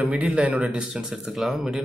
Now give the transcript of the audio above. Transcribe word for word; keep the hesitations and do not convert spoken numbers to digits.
Middle லைனோட distance எடுத்துக்கலாம். Middle.